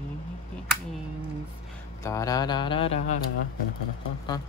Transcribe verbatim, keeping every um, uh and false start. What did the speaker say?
Da da da da da da.